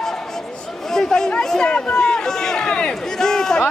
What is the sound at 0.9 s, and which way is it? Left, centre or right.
Chatter, centre.